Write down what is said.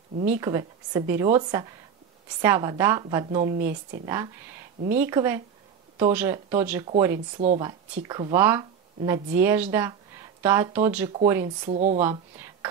Микве соберется вся вода в одном месте. Да? Микве тоже тот же корень слова тиква, надежда, тот же корень слова.